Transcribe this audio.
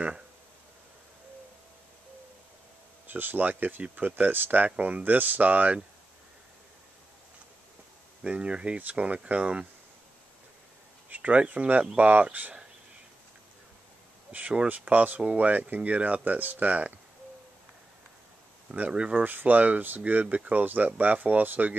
Just like if you put that stack on this side, then your heat's going to come straight from that box, the shortest possible way it can get out that stack. And that reverse flow is good because that baffle also